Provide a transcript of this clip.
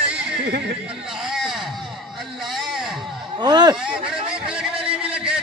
اللہ، اللہ۔ اوئے۔ بڑے دکھ لگدے نہیں وی لگے۔